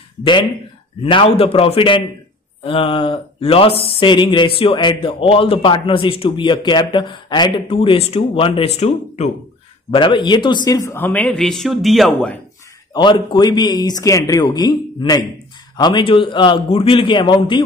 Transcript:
Then now the profit and loss sharing ratio at all the partners is to be kept at 2:1:2, बराबर। ये तो सिर्फ हमें ratio दिया हुआ है और कोई भी इसकी एंट्री होगी नहीं। हमें जो गुडविल की अमाउंट थी।